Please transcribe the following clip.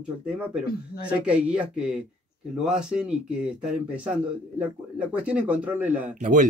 El tema, pero sé que hay guías que lo hacen y que están empezando. La cuestión es encontrarle la vuelta.